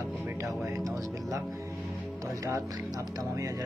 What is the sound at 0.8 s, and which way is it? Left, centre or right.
Speech, right.